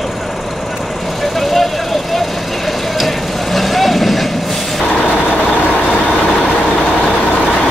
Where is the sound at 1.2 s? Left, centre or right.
Centre.